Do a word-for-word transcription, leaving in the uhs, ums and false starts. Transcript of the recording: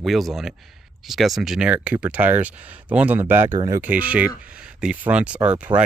Wheels on it. Just got some generic Cooper tires. The ones on the back are in okay shape. The fronts are priced.